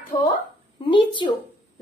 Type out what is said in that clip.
অর্থ নিচু।